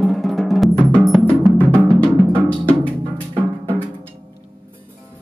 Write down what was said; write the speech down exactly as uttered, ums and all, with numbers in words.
(no speech)